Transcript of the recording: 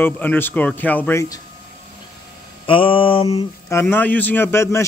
Underscore calibrate. I'm not using a BedMesh